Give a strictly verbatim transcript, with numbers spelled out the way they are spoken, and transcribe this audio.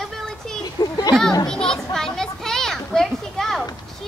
Ability? No, we need to find Miss Pam. Where'd she go? She